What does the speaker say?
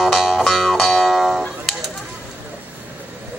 (no speech)